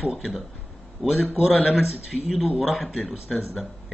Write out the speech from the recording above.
فوق كده، وادي الكرة لمست في ايده وراحت للأستاذ ده.